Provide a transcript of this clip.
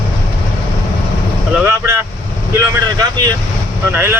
એટલે હવે આપણે કિલોમીટર કાપીએ અને હાઈલા.